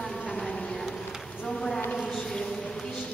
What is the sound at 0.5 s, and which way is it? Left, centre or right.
Insect, left.